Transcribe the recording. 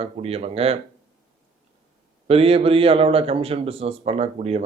பண்ணக்கூடியவங்க, பெரிய பெரிய அளவில் கமிஷன் பிஸ்னஸ் பண்ணக்கூடியவங்க.